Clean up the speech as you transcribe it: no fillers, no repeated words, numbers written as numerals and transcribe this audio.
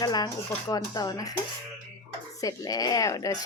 ก็ล้างอุปกรณ์ต่อนะคะ เสร็จแล้วเดี๋ยว